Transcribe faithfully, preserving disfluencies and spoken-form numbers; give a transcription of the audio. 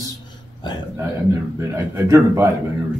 I have. I, I've never been, I've, I've driven by there, but I've never.